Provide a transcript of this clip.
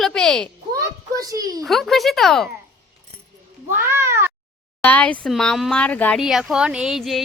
পেয়ে? খুব খুশি। খুব খুশি তো? গাইস, মাম্মার গাড়ি এখন এই যে।